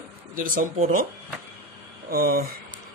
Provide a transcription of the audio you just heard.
இது சம் போடுறோம்.